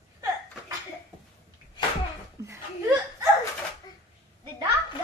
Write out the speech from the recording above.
The dog.